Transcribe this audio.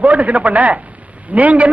போட்டு சின்ன பண்ண நீங்க.